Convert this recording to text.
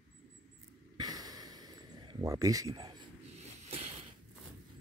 Guapísimo.